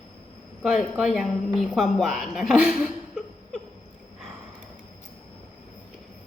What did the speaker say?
ก็ยังมีความหวานนะคะ